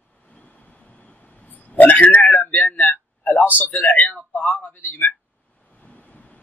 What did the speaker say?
ونحن نعلم بأن الأصل في الأعيان الطهارة بالإجماع.